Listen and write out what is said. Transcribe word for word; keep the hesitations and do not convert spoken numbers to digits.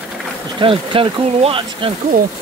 It's kind of kind of cool to watch. Kind of cool.